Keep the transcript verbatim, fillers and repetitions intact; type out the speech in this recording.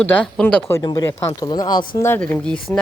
Bu da, bunu da koydum buraya pantolonu. Alsınlar dedim, giysinler.